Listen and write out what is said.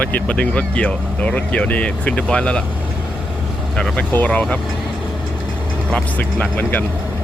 ารกิจมาดึงรถเกี่ยวแต่ว่ารถเกี่ยวนี่ขึ้นเรียบร้อยแล้วล่ะ แต่รถแมคโครเราครับ รับศึกหนักเหมือนกัน